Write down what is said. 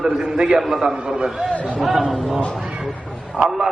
জিন্দেগি আল্লাহ দান করবেন। আল্লাহ।